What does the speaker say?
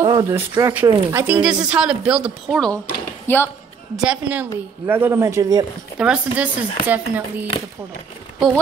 Oh, destruction. I think this is how to build the portal. Yup, definitely. Lego Dimensions, yep. The rest of this is definitely the portal. But what?